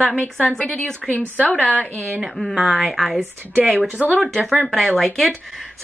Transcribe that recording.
That makes sense. I did use cream soda in my eyes today, which is a little different, but I like it. So